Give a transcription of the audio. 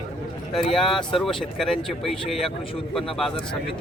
तर या सर्व शेतकऱ्यांचे पैसे या कृषी उत्पन्न बाजार समिती.